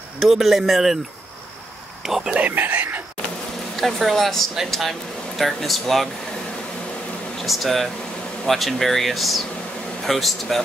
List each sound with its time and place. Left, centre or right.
0.2 s speech: centre
2.0 s speech: centre
2.3 s whispering: right
3.7 s speech: centre
7.4 s speech: centre